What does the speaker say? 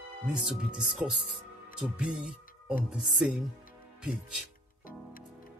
Needs to be discussed to be on the same page.